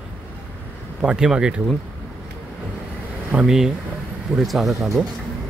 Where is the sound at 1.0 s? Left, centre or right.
Centre.